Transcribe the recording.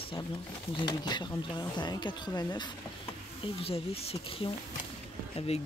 Sable, hein. Vous avez différentes variantes à 1,89 € et vous avez ces crayons avec.